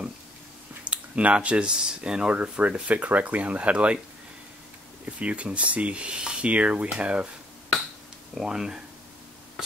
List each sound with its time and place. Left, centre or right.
0.8 s speech: right
5.0 s speech: right
8.4 s speech: centre